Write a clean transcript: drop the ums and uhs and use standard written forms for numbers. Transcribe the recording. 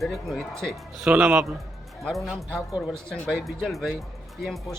દરેકનું હિત છે. શું નામ આપનું? મારું નામ ઠાકોર વર્ષનભાઈ બીજલભાઈ, પીએમ.